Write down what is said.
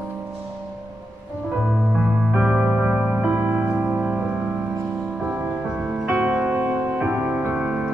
(no speech)